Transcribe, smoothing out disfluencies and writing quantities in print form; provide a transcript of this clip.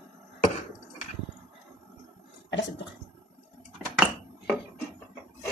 على حسب الذوق.